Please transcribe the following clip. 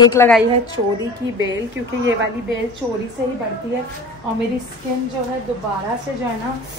एक लगाई है चोरी की बेल, क्योंकि ये वाली बेल चोरी से ही बढ़ती है और मेरी स्किन जो है दोबारा से जो है ना।